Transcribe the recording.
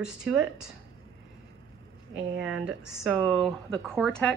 To it. And so the cortex.